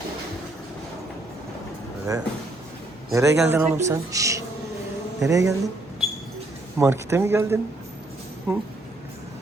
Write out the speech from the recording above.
Ve nereye geldin oğlum sen? Şş. Nereye geldin? Markete mi geldin? Hı?